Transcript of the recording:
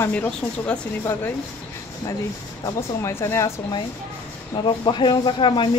Mami rok songsuka chini bagwi. Naidi, tabuk chwng mai chanai achuknai. Norok bahai wngjakha mami.